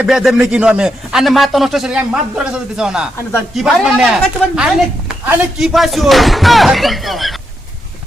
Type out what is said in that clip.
বিয়া দেমনি কিনো আমি আনে মাত নষ্ট হয়েছে, আমি মাত ধরে কাছে দিতেছ না। আনে যান। কি পাইছো? আনে আনে কি পাইছো?